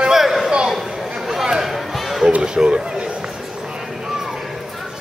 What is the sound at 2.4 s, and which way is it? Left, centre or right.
Speech, centre.